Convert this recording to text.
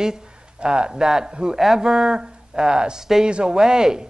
That whoever stays away.